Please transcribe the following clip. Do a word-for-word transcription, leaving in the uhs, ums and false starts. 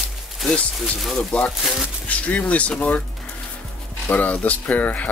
This is another black pair, extremely similar, but uh, this pair